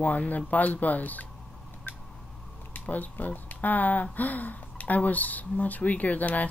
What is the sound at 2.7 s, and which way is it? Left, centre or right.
Speech, left.